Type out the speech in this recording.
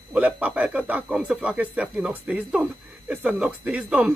Bole papa, elke dag komt ze vragen, is Stephanie nog steeds dom? Is ze nog steeds dom?